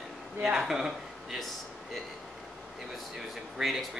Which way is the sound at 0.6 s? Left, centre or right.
Centre.